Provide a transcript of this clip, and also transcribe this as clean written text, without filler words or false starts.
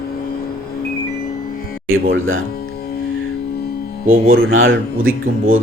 போல்தான் ஒவ்வொரு நாள் உதிக்கும் போது.